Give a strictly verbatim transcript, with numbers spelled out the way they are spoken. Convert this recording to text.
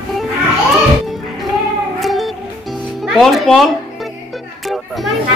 Paul Paul.